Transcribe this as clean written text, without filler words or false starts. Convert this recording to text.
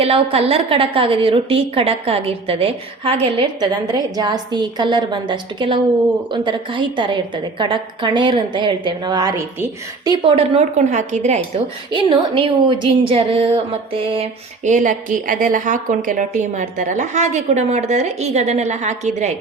ಕೆಲವು ಕಲ್ಲರ್ ಖಡಕ್ ಆಗದಿರು ಟೀ ಖಡಕ್ ಆಗಿರ್ತದೆ, ಹಾಗೆಲ್ಲ ಇರ್ತದೆ. ಅಂದರೆ ಜಾಸ್ತಿ ಕಲರ್ ಬಂದಷ್ಟು ಕೆಲವು ಒಂಥರ ಕಹಿ ಥರ ಇರ್ತದೆ, ಖಡಕ್ ಕಣೇರು ಅಂತ ಹೇಳ್ತೇವೆ ನಾವು, ಆ ರೀತಿ. ಟೀ ಪೌಡರ್ ನೋಡ್ಕೊಂಡು ಹಾಕಿದರೆ ಆಯಿತು. ಇನ್ನು ನೀವು ಜಿಂಜರ್ ಮತ್ತು ಏಲಕ್ಕಿ ಅದೆಲ್ಲ ಹಾಕ್ಕೊಂಡು ಕೆಲವು ಟೀ ಮಾಡ್ತಾರಲ್ಲ, ಹಾಗೆ ಕೂಡ ಮಾಡೋದಾದರೆ ಈಗ ಅದನ್ನೆಲ್ಲ ಹಾಕಿದರೆ ಆಯಿತು.